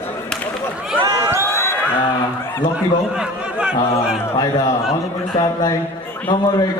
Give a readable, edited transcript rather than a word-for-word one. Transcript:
Lucky ball by the Honorable Staffलाई number.